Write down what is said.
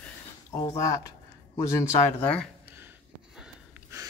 All that was inside of there.